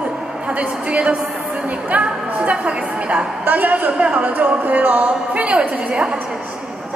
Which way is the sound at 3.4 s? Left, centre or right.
Right.